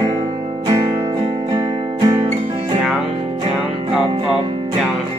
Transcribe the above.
Down, down, up, up, down.